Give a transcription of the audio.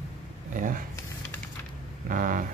Ya. Nah,